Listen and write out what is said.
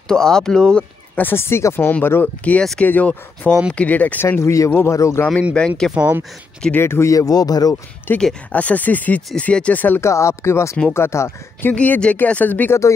तो आप लोग SSC का फॉर्म भरो, KS के जो फॉर्म की डेट एक्सटेंड हुई है वो भरो, ग्रामीण बैंक के फॉर्म की डेट हुई है वो भरो, ठीक है। SSC CHSL का आपके पास मौका था, क्योंकि ये JKSSB का तो।